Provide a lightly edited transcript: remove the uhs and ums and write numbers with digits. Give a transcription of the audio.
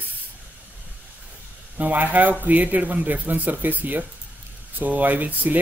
Now I have created one reference surface here, so I will select.